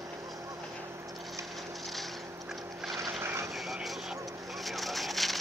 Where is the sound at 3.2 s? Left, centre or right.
Right.